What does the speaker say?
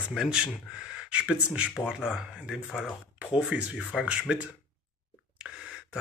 Menschen, Spitzensportler, in dem Fall auch Profis wie Frank Schmidt,